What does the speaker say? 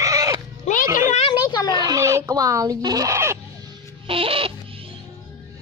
នេះចម្លានេះចម្លា នេះក្បាលយី។